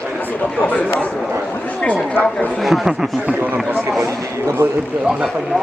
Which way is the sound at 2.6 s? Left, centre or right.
Centre.